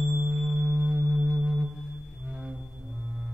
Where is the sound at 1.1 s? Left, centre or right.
Centre.